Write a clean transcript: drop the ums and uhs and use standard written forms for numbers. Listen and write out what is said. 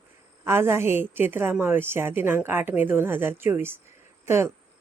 आज आहे चैत्र अमावस्या, दिनांक 8 मे 2024. तर.